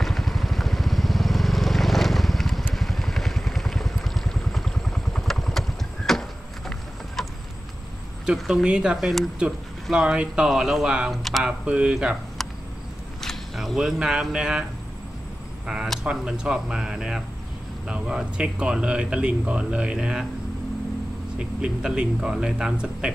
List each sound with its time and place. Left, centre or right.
0.0 s vehicle: centre
8.4 s speech: centre
8.6 s speech: centre
8.9 s speech: centre
11.1 s speech: centre
11.6 s speech: centre
13.2 s speech: centre
15.6 s a sound: centre
16.0 s speech: centre
21.4 s speech: centre